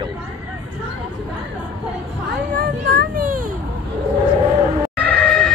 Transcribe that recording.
Hello, Mommy.